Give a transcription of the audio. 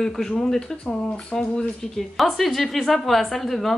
Que je vous montre des trucs sans vous expliquer. Ensuite j'ai pris ça pour la salle de bain.